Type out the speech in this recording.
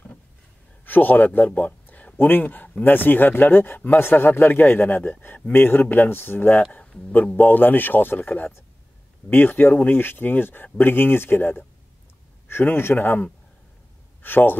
Shu holatlar bor. Uning nasihatlari maslahatlarga aylanadi. Mehr bilan sizda bir bog'lanish hosil qiladi. Beixtiyor uni eshitgingiz, bilgingiz keladi. Shuning uchun ham shoh.